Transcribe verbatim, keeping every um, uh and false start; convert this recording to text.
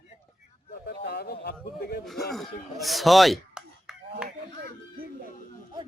ছয়।